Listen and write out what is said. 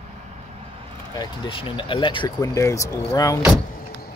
Air conditioning, electric windows all round.